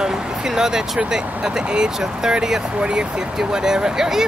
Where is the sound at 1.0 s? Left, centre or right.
Right.